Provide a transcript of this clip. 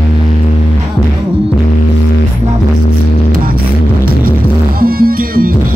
Que eu